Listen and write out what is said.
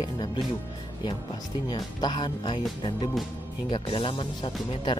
67 yang pastinya tahan air dan debu hingga kedalaman 1 meter.